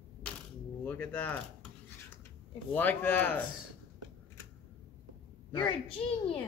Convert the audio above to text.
Look at that. Like that. You're a genius.